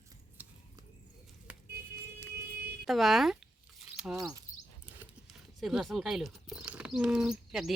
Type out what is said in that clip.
వస్తావా? రసంకాయలు. పెద్ద.